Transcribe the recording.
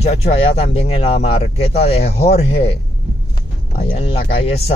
Muchachos, allá también en la marqueta de Jorge, allá en la calle.